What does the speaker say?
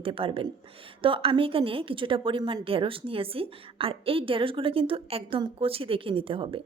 পারবেন। তো আমি এখানে কিছুটা পরিমাণ ঢেঁড়স নিয়েছি, আর এই ঢেঁড়সগুলো কিন্তু একদম কচি দেখে নিতে হবে।